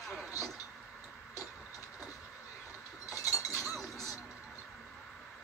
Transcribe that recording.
First.